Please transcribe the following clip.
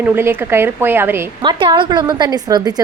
ഉള്ളിലേക്ക് കയറിപ്പോയ അവരെ മറ്റാളുകളൊന്നും തന്നെ ശ്രദ്ധിച്ചത്.